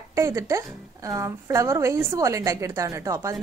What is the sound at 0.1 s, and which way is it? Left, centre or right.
A woman's voice, right.